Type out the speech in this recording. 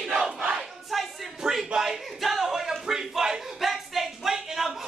No mic. I'm Tyson pre-bite, De La Hoya pre-fight. Backstage waiting, I'm